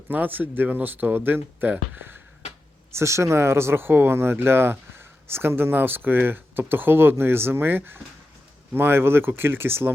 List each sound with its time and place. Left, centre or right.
0.1 s speech: right
2.9 s speech: right